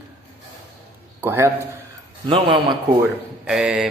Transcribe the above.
Correto? Não é uma cor.